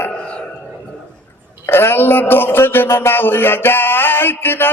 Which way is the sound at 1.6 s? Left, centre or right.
Left.